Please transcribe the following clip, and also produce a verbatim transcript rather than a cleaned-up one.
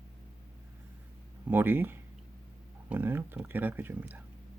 머리 부분을 또 결합해 줍니다.